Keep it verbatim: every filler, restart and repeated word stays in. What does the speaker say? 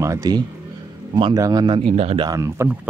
Mati pemandangan nan indah dan penuh.